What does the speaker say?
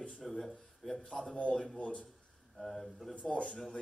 True. We have clad them all in wood, but unfortunately.